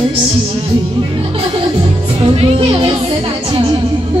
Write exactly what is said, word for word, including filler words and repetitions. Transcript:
是泪，错过。谁打球？